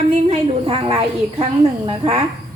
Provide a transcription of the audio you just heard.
นิ่งให้ดูทางไลน์อีกครั้งหนึ่งนะคะ